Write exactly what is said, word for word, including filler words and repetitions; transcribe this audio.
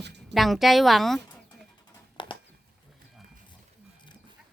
ดังใจหวัง